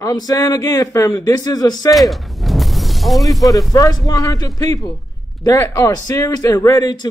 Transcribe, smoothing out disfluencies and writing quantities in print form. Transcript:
I'm saying again, family, this is a sale only for the first 100 people that are serious and ready to